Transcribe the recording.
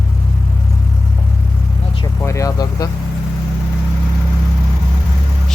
Наче порядок, да?